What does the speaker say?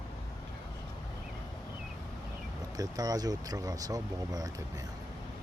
이렇게 따가지고 들어가서 먹어봐야겠네요.